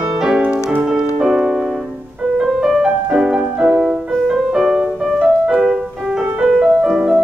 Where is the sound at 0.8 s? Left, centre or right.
Centre.